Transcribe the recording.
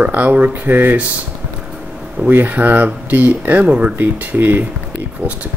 For our case, we have dm over dt equals to